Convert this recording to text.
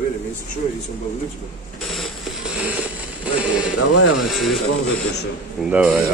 Если что, если он позвонит тебе. Давай я на телефон запишу. Давай.